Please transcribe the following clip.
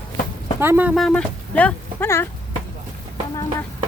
มามามามาเร็วมานะ มามามา